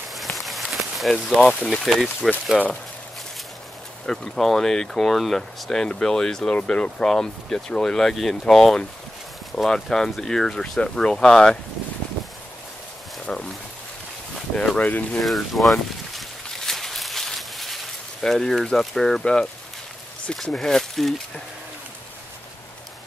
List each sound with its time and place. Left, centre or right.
0.1 s a sound: centre
1.6 s speech: centre
2.5 s speech: centre
4.0 s speech: centre
13.2 s speech: centre
14.8 s speech: left
15.2 s speech: centre
16.2 s a sound: centre
20.5 s speech: centre